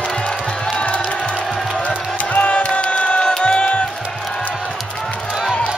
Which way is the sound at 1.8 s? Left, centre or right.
Left.